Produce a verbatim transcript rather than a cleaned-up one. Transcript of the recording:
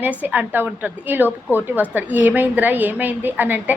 అనేసి అంటూ ఉంటుంది. ఈ లోపు కోటి వస్తాడు. ఏమైందిరా ఏమైంది అని అంటే.